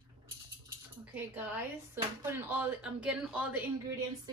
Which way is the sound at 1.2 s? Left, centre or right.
Centre.